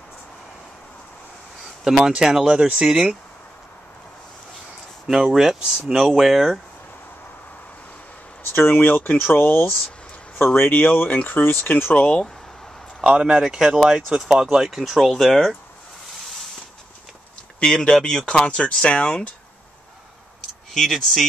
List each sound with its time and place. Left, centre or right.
1.9 s speech: centre
5.0 s speech: centre
8.5 s speech: left
11.1 s speech: left
11.9 s speech: left
13.0 s speech: centre
17.6 s speech: centre
20.7 s speech: centre